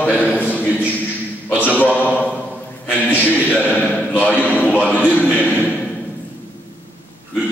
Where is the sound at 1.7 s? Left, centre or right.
Left.